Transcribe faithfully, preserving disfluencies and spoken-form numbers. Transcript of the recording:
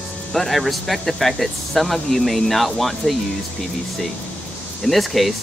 But I respect the fact that some of you may not want to use P V C. In this case,